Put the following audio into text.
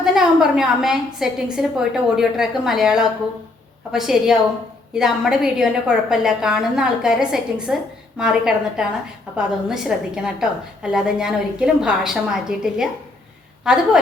തന്നെ അവൻ പറഞ്ഞു, അമ്മേ സെറ്റിങ്സിൽ പോയിട്ട് ഓഡിയോ ട്രാക്ക് മലയാളമാക്കൂ, അപ്പോൾ ശരിയാവും. ഇത് നമ്മുടെ വീഡിയോന്റെ കുഴപ്പമില്ല, കാണുന്ന ആൾക്കാരുടെ സെറ്റിങ്സ് മാറിക്കിടന്നിട്ടാണ്. അപ്പോൾ അതൊന്ന് ശ്രദ്ധിക്കണം കേട്ടോ. അല്ലാതെ ഞാൻ ഒരിക്കലും ഭാഷ മാറ്റിയിട്ടില്ല. അതുപോലെ.